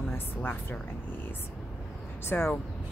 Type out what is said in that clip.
Laughter, and ease. So